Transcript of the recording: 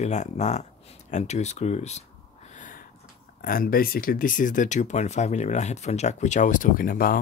Like that, and two screws. And basically this is the 2.5mm headphone jack which I was talking about.